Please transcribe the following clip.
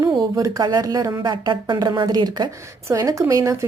ஒவ்வொரு கலரில் ரொம்ப அட்ராக்ட் பண்ணுற மாதிரி இருக்குது. ஸோ எனக்கு மெயினாக.